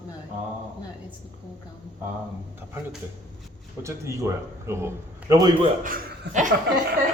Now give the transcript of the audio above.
No, 아, no, it's all gone. 아, 다 팔렸대. 어쨌든 이거야, 여보. 여보, 이거야.